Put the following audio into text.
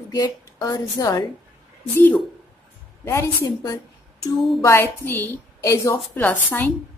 Get a result 0. Very simple. 2 by 3 is of plus sign.